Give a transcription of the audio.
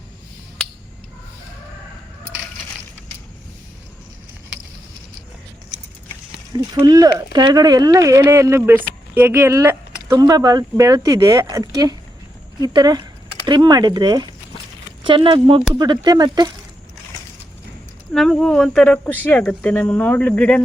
Full ಕೆಳಗಡೆ ಎಲ್ಲ ಎಲೆಯನ್ನು ಎಗೆ ಎಲ್ಲ ತುಂಬ ಬೆಳ್ತಿದೆ. ಅದಕ್ಕೆ ಈ ಥರ ಟ್ರಿಮ್ ಮಾಡಿದರೆ ಚೆನ್ನಾಗಿ ಮೊಗ್ಗು ಬಿಡುತ್ತೆ ಮತ್ತು ನಮಗೂ ಒಂಥರ ಖುಷಿ ಆಗುತ್ತೆ ನಮ್ಗೆ ನೋಡ್ಲಿ ಗಿಡ.